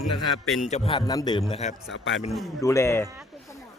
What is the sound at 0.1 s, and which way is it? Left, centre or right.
Speech, left.